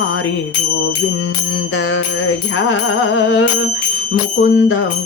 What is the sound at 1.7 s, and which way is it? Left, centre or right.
Music, left.